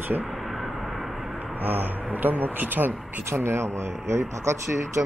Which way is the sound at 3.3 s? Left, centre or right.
Right.